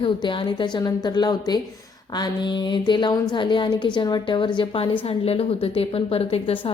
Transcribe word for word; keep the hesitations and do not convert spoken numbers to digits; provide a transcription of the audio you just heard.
ठेवते आणि त्याच्यानंतर लावते. आणि ते लावून झाले आणि किचन वाट्यावर जे पाणी सांडलेलं होतं ते पण परत एकदा.